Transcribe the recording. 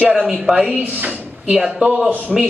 A mi país y a todos mis